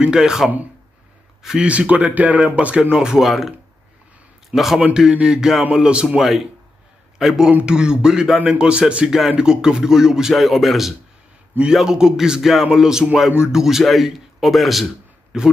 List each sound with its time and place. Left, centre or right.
0.0 s speech: centre
1.6 s speech: right
3.2 s a man's voice: centre
6.1 s a man's voice: centre
10.3 s a man's voice: centre